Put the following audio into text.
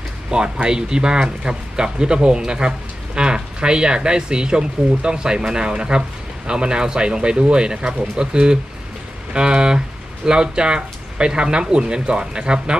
ปลอดภัยอยู่ที่บ้านครับกับยุทธพงศ์นะครับ ใครอยากได้สีชมพูต้องใส่มะนาวนะครับ เอามะนาวใส่ลงไปด้วยนะครับ ผมก็คือ เราจะไปทำน้ำอุ่นกันก่อนนะครับน้ำ